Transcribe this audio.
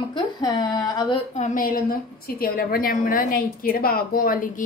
നമുക്ക് അത് മേലൊന്നും ചീത്തയാവില്ല. അപ്പോൾ നമ്മുടെ നൈറ്റിയുടെ ഭാഗമോ അല്ലെങ്കിൽ.